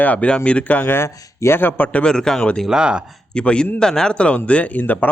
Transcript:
அபிராமி இருக்காங்க, ஏகப்பட்ட பேர் இருக்காங்க பார்த்தீங்களா. இப்போ இந்த நேரத்தில் வந்து இந்த படம்.